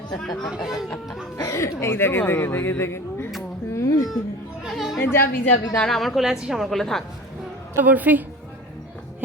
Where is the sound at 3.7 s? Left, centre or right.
Left.